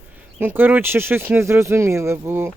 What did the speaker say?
Ну, коротше, щось незрозуміле було.